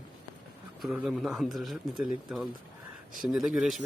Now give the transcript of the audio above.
Programını andırır nitelikte oldu. Şimdi de güreş.